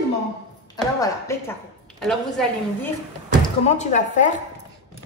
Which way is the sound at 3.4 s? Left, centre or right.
Left.